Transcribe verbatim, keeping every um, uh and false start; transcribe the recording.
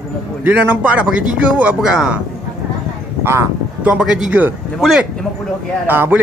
Dia dah nampak dah pakai tiga pun apa kan? Ah, tuan pakai tiga. Boleh? lima puluh okey lah. Ah, boleh.